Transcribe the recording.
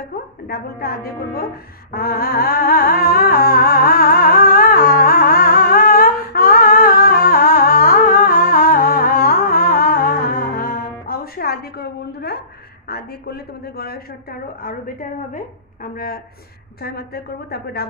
দেখো ডাবলটা আ দিয়ে করবো। অবশ্যই আ দিয়ে করবো বন্ধুরা, আ দিয়ে করলে তোমাদের গলার স্বরটা আরও বেটার হবে। আমরা 6 মাত্রায় করবো, তারপরে ডাবল।